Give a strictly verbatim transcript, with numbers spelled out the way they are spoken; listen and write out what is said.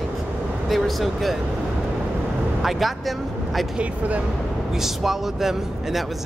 They were so good. I got them, I paid for them, we swallowed them, and that was